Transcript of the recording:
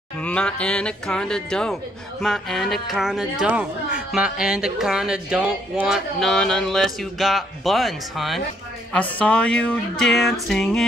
My anaconda don't, my anaconda don't, my anaconda don't want none unless you got buns, hun. I saw you dancing.